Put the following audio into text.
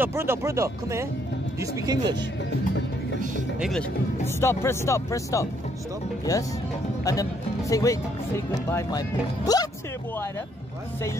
Brother, brother, come here. Do you speak English? English. English. Stop, press stop, press stop. Stop. Yes? And then say, wait, say goodbye, my bloody boy. What? Say.